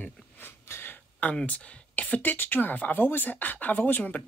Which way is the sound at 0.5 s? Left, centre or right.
Left.